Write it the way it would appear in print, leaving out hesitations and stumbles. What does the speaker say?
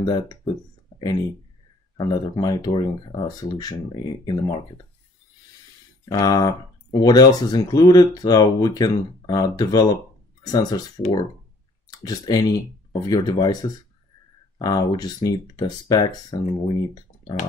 That with any network monitoring solution in the market. What else is included? We can develop sensors for just any of your devices. We just need the specs and we need